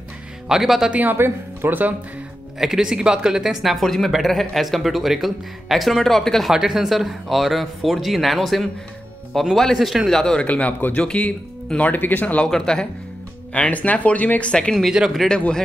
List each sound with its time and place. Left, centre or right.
0.5 s speech: centre
1.1 s speech: right
2.6 s speech: centre
6.5 s speech: centre
10.4 s speech: left
12.4 s speech: centre
13.5 s speech: left
14.9 s speech: centre
15.2 s speech: centre